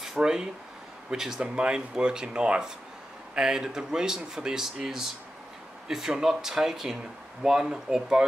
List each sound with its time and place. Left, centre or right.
0.0 s a sound: centre
1.1 s speech: centre
1.4 s speech: centre